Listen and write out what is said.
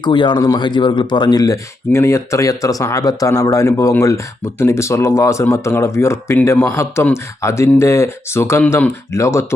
യാണെന്ന് മഹദിവർകൾ പറഞ്ഞില്ലേ. ഇങ്ങനെ എത്രയെത്ര സഹാബത്താണ് അവിടെ അനുഭവങ്ങൾ. മുത്തുനബി സല്ലല്ലാഹു അലൈഹി വസല്ലം തങ്ങളുടെ വിയർപ്പിന്റെ മഹത്വം, അതിന്റെ സുഗന്ധം ലോകത്ത്.